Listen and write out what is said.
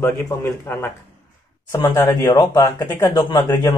Sebagai pemilik anak. Sementara di Eropa, ketika dogma gereja.